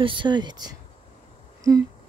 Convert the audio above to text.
Красавец.